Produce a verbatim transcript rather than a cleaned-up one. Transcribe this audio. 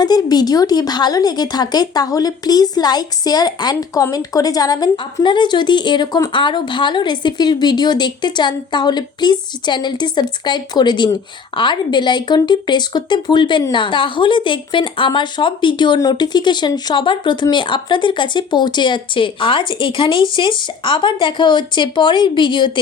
আপনাদের ভিডিওটি ভালো লেগে থাকে তাহলে please like, share and comment করে জানাবেন। আপনারা যদি এরকম আরও ভালো রেসিপির ভিডিও দেখতে চান তাহলে প্লিজ চ্যানেলটি সাবস্ক্রাইব করে দিন আর বেল আইকনটি প্রেস করতে ভুলবেন না। তাহলে দেখবেন আমার সব ভিডিওর নোটিফিকেশন সবার প্রথমে আপনাদের কাছে পৌঁছে যাচ্ছে। আজ এখানেই শেষ, আবার দেখা হচ্ছে পরের ভিডিওতে।